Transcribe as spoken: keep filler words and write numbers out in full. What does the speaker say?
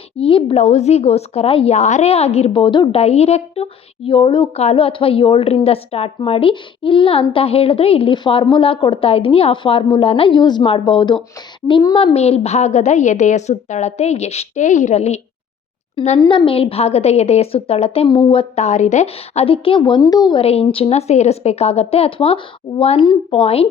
ಈ ಬ್ಲೌಸಿಗೋಸ್ಕರ ಯಾರೇ ಆಗಿರ್ಬೋದು ಡೈರೆಕ್ಟು ಏಳು ಕಾಲು ಅಥವಾ ಏಳರಿಂದ ಸ್ಟಾರ್ಟ್ ಮಾಡಿ, ಇಲ್ಲ ಅಂತ ಹೇಳಿದ್ರೆ ಇಲ್ಲಿ ಫಾರ್ಮುಲಾ ಕೊಡ್ತಾ ಇದ್ದೀನಿ, ಆ ಫಾರ್ಮುಲಾನ ಯೂಸ್ ಮಾಡ್ಬೋದು. ನಿಮ್ಮ ಮೇಲ್ಭಾಗದ ಎದೆಯ ಸುತ್ತಳತೆ ಎಷ್ಟೇ ಇರಲಿ, ನನ್ನ ಮೇಲ್ಭಾಗದ ಎದೆಯ ಸುತ್ತಳತೆ ಮೂವತ್ತಾರಿದೆ, ಅದಕ್ಕೆ ಒಂದೂವರೆ ಇಂಚನ್ನು ಸೇರಿಸ್ಬೇಕಾಗತ್ತೆ ಅಥವಾ ಒನ್ ಪಾಯಿಂಟ್.